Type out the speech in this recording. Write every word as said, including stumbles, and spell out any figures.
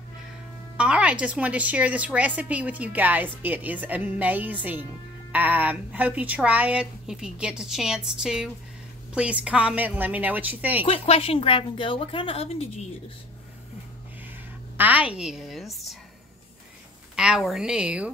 All right, just wanted to share this recipe with you guys. It is amazing. Um, hope you try it. If you get the chance to, please comment and let me know what you think. Quick question, grab and go. What kind of oven did you use? I used our new